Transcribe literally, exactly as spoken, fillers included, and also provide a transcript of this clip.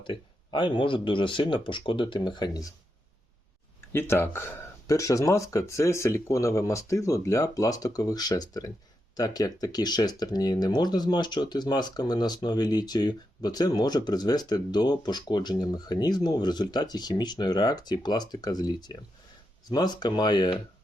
А й можуть дуже сильно пошкодити механізм. І так, перша змазка – це силіконове мастило для пластикових шестерень. Так як такі шестерні не можна змащувати змазками на основі літію, бо це може призвести до пошкодження механізму в результаті хімічної реакції пластика з літієм. Змазка має